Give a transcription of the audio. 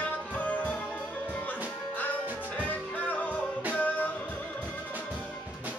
At home and take care of them.